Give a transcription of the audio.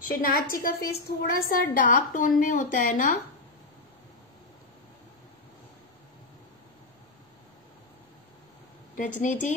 श्रीनाथ जी का फेस थोड़ा सा डार्क टोन में होता है ना। रजनी जी।